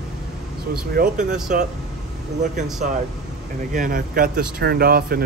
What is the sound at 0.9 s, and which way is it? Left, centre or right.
Speech, right.